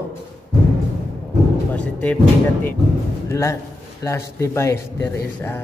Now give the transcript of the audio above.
Positive, negative. Last device, there is a